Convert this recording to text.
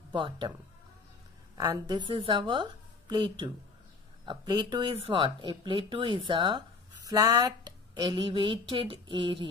Bottom. And this is our plateau. A plateau is what? A plateau is a flat elevated area.